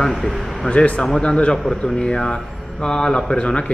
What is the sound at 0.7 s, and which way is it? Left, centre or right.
Speech, centre.